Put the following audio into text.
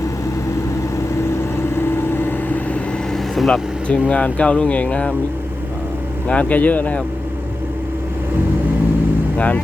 สำหรับทีมงานก้าวลุงเองนะครับ งานแกเยอะนะครับ งาน